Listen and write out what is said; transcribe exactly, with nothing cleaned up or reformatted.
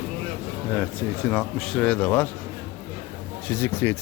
Evet, zeytin altmış liraya da var. Çizik zeytin.